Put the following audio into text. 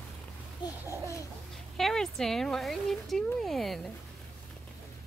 Harrison, what are you doing?